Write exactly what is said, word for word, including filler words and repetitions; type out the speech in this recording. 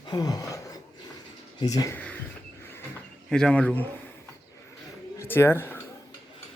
এই যে এটা আমার রুম, চেয়ার।